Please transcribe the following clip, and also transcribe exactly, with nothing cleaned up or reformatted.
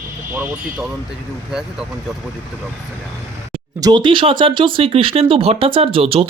পরবর্তী তদন্তে যদি উঠে আসে, তখন যথোপযুক্ত ব্যবস্থা নেওয়া হবে। জ্যোতিষ আচার্য শ্রী কৃষ্ণেন্দু ভট্টাচার্য।